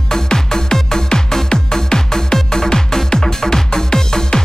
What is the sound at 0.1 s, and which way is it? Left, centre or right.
Music, centre.